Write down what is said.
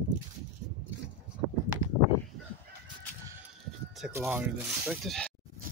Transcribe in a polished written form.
Took longer than expected.